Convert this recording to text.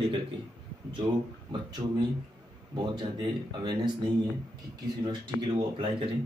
लेकर के जो बच्चों में बहुत ज़्यादा अवेयरनेस नहीं है कि किस यूनिवर्सिटी के लिए वो अप्लाई करें।